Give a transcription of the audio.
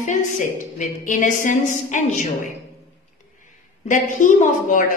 Fills it with innocence and joy. The theme of God.